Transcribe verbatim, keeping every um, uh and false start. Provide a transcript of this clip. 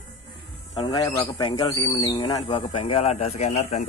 Kalau enggak ya bawa ke bengkel sih, mending enak dibawa ke bengkel, ada scanner dan.